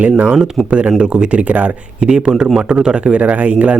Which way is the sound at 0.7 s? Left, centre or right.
Right.